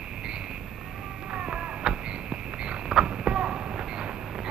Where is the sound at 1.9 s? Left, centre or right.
Right.